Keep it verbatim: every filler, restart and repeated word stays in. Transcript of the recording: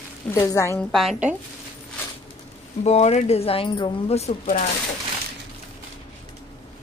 Design pattern, border design ரொம்ப சூப்பராக இருக்கும்.